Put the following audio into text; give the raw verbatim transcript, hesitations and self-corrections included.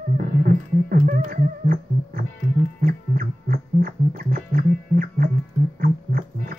(no speech)